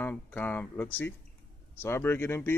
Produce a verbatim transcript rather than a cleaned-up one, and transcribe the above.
Calm. Look, see? So I break it in pieces.